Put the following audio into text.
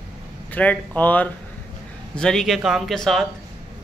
Thread और जरी के काम के साथ।